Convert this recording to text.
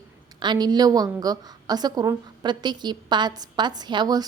आणि लवंग असं करून प्रत्येकी 5-5 ह्या वस्तू.